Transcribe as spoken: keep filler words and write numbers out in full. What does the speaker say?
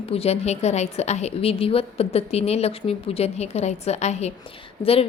पूजन हे करायचं आहे. विधिवत पद्धतीने लक्ष्मीपूजन हे करायचं आहे. जर.